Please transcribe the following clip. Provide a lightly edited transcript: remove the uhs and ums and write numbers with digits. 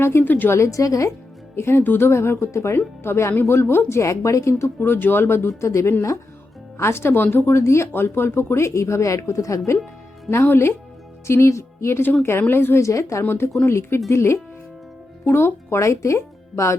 আপনারা কিন্তু জলের জায়গায় এখানে দুধও ব্যবহার করতে পারেন, তবে আমি বলবো যে একবারে কিন্তু পুরো জল বা দুধটা দেবেন না। আঁচটা বন্ধ করে দিয়ে অল্প অল্প করে এইভাবে অ্যাড করতে থাকবেন, না হলে চিনির ইয়েটা যখন ক্যারামেলাইজ হয়ে যায় তার মধ্যে কোনো লিকুইড দিলে পুরো কড়াইতে বা